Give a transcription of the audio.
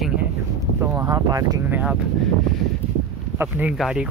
है, तो वहाँ पार्किंग में आप अपनी गाड़ी।